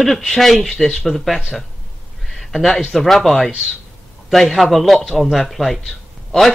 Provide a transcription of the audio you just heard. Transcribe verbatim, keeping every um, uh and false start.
Could have changed this for the better, and that is the rabbis. They have a lot on their plate. I.